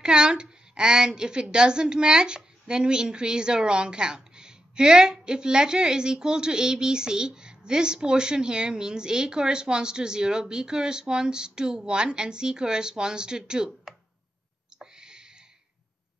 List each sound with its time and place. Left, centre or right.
0.0 s a woman's voice: right
14.8 s owl: centre